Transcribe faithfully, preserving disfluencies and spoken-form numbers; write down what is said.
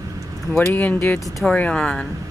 What are you gonna do a tutorial on?